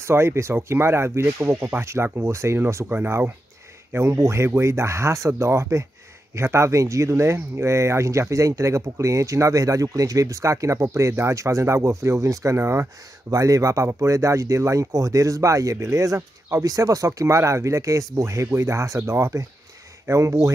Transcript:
Só aí, pessoal, que maravilha que eu vou compartilhar com vocês no nosso canal. É um borrego aí da raça Dorper. Já tá vendido, né? A gente já fez a entrega pro cliente. Na verdade, o cliente veio buscar aqui na propriedade, fazendo água fria, Ovinos Canaã. Vai levar para a propriedade dele lá em Cordeiros, Bahia, beleza? Observa só que maravilha que é esse borrego aí da raça Dorper. É um borrego.